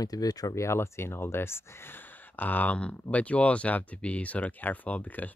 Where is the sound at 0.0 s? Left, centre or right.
Left.